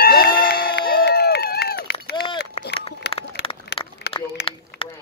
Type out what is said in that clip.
Joey Brown.